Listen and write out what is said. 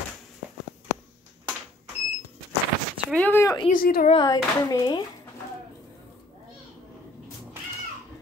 It's really easy to ride for me.